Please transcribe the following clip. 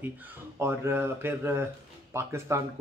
थी और फिर पाकिस्तान को।